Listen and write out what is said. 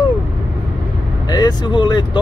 É esse o rolê top.